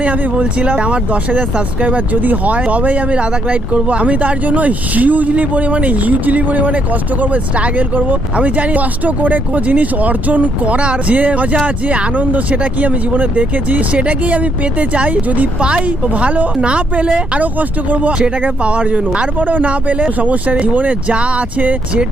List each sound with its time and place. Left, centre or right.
0.0 s speech: right
1.3 s speech: right
15.6 s speech: right
16.6 s speech: right
18.6 s speech: right
19.4 s speech: right